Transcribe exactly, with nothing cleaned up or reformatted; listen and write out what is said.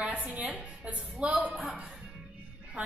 Pressing in, let's float up.